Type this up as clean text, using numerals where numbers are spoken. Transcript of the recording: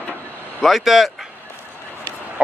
Like that.